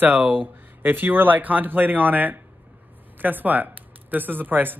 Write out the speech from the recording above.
So if you were like contemplating on it, guess what? This is the price.